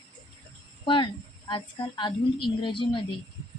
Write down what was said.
पण आजकाल आधुनिक इंग्रजीमध्ये.